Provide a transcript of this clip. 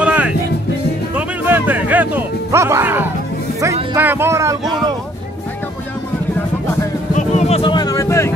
Por ahí. 2020, Gueto. ¡Rafa! Sin temor alguno. Hay que apoyar la modernidad, son No fuimos esa vaina, vete.